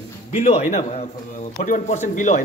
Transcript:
Below होइन, 41% below होइन।